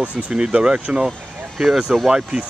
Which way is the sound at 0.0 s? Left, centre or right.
Right.